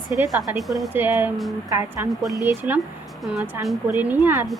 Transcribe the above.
সেরে তাড়াতাড়ি করে হচ্ছে চান করে নিয়েছিলাম। চান করে নিয়ে আর।